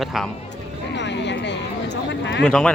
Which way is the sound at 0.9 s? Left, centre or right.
Left.